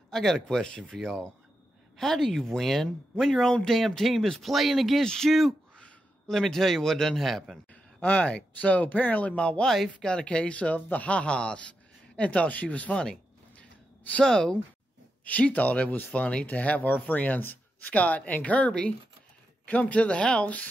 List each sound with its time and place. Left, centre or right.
0.1 s speech: centre
5.0 s speech: centre
7.7 s speech: left
13.0 s a sound: centre
14.2 s speech: centre
15.2 s speech: left
18.7 s speech: centre
19.6 s speech: left